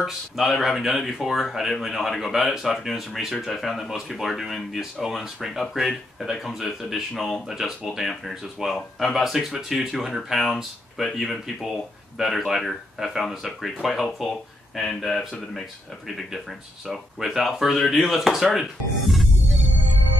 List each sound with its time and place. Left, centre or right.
0.0 s speech: centre
16.8 s speech: centre